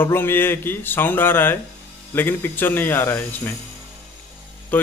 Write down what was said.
Problem ये है कि साउंड आ रहा है लेकिन पिक्चर नहीं आ रहा है इसमें। तो।